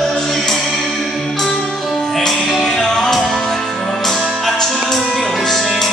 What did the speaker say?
You. Hanging on the cross, I took your sin.